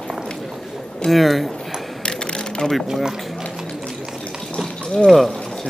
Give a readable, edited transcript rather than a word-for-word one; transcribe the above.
Alright. I'll be black. Oh.